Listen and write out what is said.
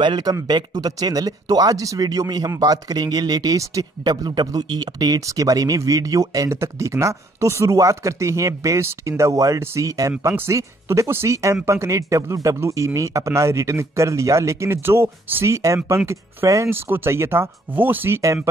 Welcome back to the channel. तो आज इस वीडियो में हम बात करेंगे latest WWE updates के बारे में, वीडियो एंड तक देखना। तो शुरुआत करते हैं best in the world CM Punk से। तो देखो, CM Punk ने WWE में अपना रिटर्न कर लिया, लेकिन जो CM Punk fans को चाहिए था वो CM